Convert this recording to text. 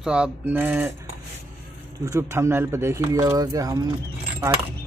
तो आपने YouTube thumbnail पर देख ही लिया होगा कि हम आज।